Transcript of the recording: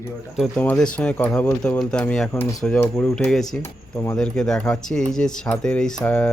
তো তোমাদের সঙ্গে কথা বলতে বলতে আমি এখন সোজা উপরে উঠে গেছি, তোমাদেরকে দেখাচ্ছি এই যে ছাদের এই।